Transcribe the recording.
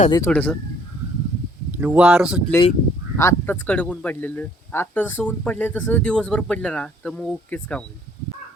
झालंय थोडंसं आणि वारं सुटलंय. आत्ताच कडक ऊन पडलेलं. आत्ता जसं ऊन पडलेलं तसं दिवसभर पडलं ना तर मग ओकेच काम होईल.